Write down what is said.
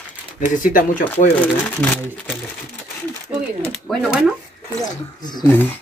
Necesita mucho apoyo, ¿verdad? Ahí está. Bueno, bueno. Sí.